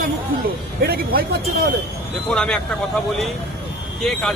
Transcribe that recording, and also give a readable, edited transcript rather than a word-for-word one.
মুখ খুললো, এটা কি ভয় পাচ্ছে তাহলে? দেখুন, আমি একটা কথা বলি, কে কার।